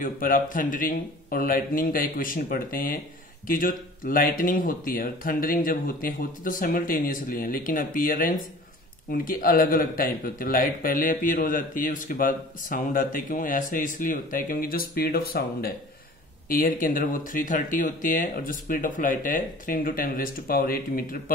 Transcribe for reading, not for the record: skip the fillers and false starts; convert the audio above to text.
के ऊपर आप थंडरिंग और लाइटनिंग का एक क्वेश्चन पढ़ते हैं कि जो लाइटनिंग होती है और थंडरिंग जब होती है, होती तो साइमल्टेनियसली है, लेकिन अपीयरेंस उनकी अलग अलग टाइम पे होती है। लाइट पहले अपीयर हो जाती है, उसके बाद साउंड आता है। क्यों ऐसा इसलिए होता है क्योंकि जो speed of sound है एयर के अंदर वो 330 होती है और जो speed of light है 3 × 10⁸ मीटर।